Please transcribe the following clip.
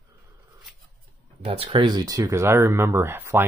That's crazy too, because I remember flying